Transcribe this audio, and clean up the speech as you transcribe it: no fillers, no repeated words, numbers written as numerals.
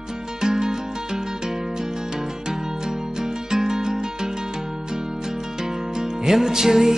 In the chilly.